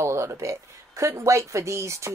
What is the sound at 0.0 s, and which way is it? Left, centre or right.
Speech, right.